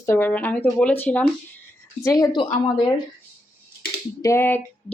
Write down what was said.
বুঝতে পারবেন। আমি তো বলেছিলাম যেহেতু আমাদের ডেক।